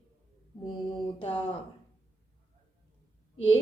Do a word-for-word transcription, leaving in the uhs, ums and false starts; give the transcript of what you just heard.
మూత. ఏ.